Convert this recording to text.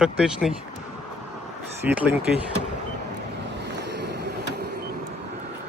Практичний, світленький.